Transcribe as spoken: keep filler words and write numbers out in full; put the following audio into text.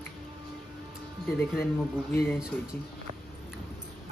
ଟିକେ ଦେଖିଦେନି, ମୋ ଗୁଗୁଲି ଯାଇ ଶୋଇଛି।